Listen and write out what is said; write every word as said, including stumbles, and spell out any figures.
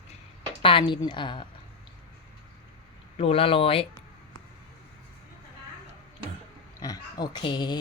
ปลานิลเอ่อ โลละร้อย อ่ะ โอเค